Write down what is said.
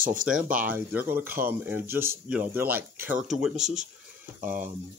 So stand by. They're going to come and just, you know, they're like character witnesses.